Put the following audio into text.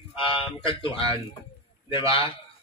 Kadtuan. Di ba?